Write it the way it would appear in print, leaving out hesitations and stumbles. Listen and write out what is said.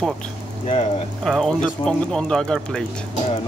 Pot. Yeah. On the agar plate. Yeah.